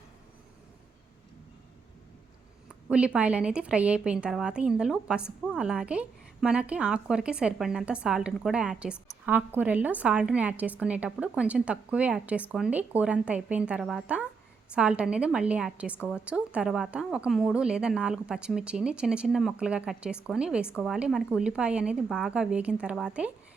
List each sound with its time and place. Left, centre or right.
2.9 s a woman's voice: centre